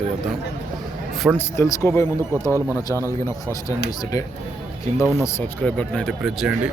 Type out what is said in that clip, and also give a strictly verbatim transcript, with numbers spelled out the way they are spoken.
చేద్దాం. ఫ్రెండ్స్, తెలుసుకోబోయే ముందు కొత్త వాళ్ళు మన ఛానల్ కింద ఫస్ట్ టైం చూస్తుంటే కింద ఉన్న సబ్స్క్రైబ్ బటన్ అయితే ప్రెస్ చేయండి.